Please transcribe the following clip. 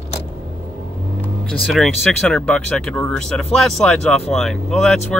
Considering 600 bucks, I could order a set of flat slides offline. Well, that's where